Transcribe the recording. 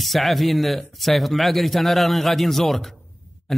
الساعة فين تصيفط معاه قال لي أنا راني غادي نزورك.